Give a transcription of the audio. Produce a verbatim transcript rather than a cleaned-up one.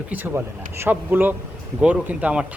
কিছু বলে না। সবগুলো গরু কিন্তু আমার।